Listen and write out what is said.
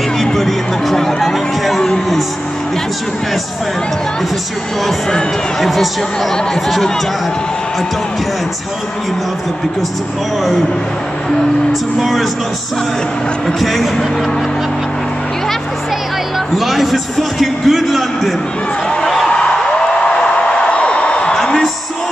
Anybody in the crowd, I don't care who it is. If it's your best friend, if it's your girlfriend, if it's your mom, if it's your dad, I don't care. Tell them you love them, because tomorrow is not certain, okay? You have to say I love you. Life is fucking good, London. And this song.